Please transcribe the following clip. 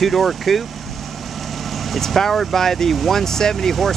Two-door coupe. It's powered by the 170 horsepower.